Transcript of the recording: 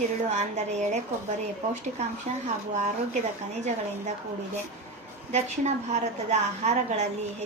ತಿರುಳು ಅಂದರೆ ಎಳೆ ಕೊಬ್ಬರಿ ಪೌಷ್ಟಿಕಾಂಶ ಹಾಗೂ ಆರೋಗ್ಯದ ಖನಿಜಗಳಿಂದ ಕೂಡಿದೆ. ದಕ್ಷಿಣ ಭಾರತದ ಆಹಾರಗಳಲ್ಲಿ.